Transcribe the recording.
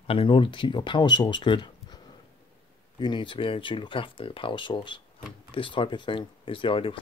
And in order to keep your power source good, you need to be able to look after the power source. And this type of thing is the ideal.